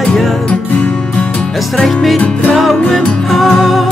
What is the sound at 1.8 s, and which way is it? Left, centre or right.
Music, centre.